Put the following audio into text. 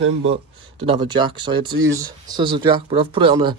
But didn't have a jack, so I had to use scissor jack, but I've put it on a